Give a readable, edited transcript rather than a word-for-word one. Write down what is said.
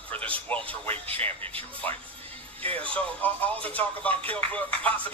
For this welterweight championship fight. Yeah, so all the talk about Kell Brook possibly.